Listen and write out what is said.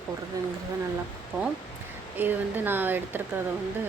போடுறதுங்கிறத நல்லா பார்ப்போம். இது வந்து நான் எடுத்துருக்கிறது வந்து.